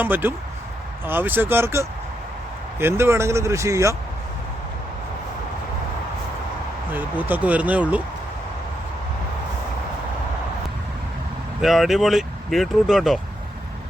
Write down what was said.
പറ്റും. ആവശ്യക്കാർക്ക് എന്ത് വേണമെങ്കിലും കൃഷി ചെയ്യാം. ഇത് പൂത്തൊക്കെ വരുന്നേ ഉള്ളൂ. അടിപൊളി ബീട്രൂട്ട് കേട്ടോ.